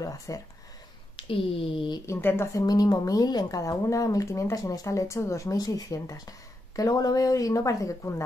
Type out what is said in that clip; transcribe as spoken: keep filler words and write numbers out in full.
Hacer. Y intento hacer mínimo mil en cada una, mil quinientas, y en esta le he hecho dos mil seiscientas. Que luego lo veo y no parece que cunda.